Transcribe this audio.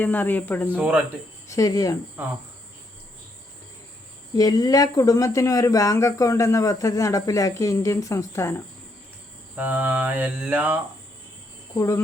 എന്നറിയപ്പെടുന്നത്? സൂററ്റ്. ശരിയാണ്. ആ. എല്ലാ കുടുംബത്തിനും ഒരു ബാങ്ക് അക്കൗണ്ട് എന്ന പദ്ധതി നടപ്പിലാക്കിയ ഇന്ത്യൻ സംസ്ഥാനം? എല്ലാ കുടുംബ.